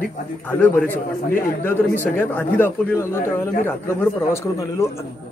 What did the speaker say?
आलोय बरेच वेळा. म्हणजे एकदा तर मी सगळ्यात आधी दापोलीला आलो, त्यावेळेला मी रात्रभर प्रवास करून आलेलो.